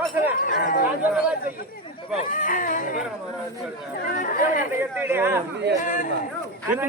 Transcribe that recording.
நான் சொல்ற மாதிரி செய்யு.